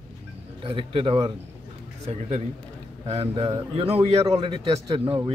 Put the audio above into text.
Directed our secretary, and you know, we are already tested, no?